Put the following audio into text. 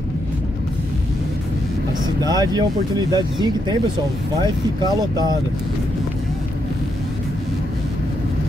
A cidade e a oportunidadezinha que tem, pessoal, vai ficar lotada.